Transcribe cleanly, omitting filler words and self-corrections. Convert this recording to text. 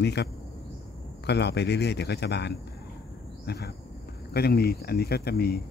นี่ครับ ก็รอไปเรื่อยๆเดี๋ยวก็จะบาน นะครับ ก็ยังมีอันนี้ก็จะมี